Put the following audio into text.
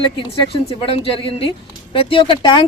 Instructions ఇవ్వడం జరిగింది. ప్రతి ఒక్క ట్యాంక్.